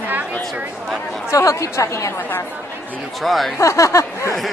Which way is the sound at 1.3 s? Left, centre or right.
Left.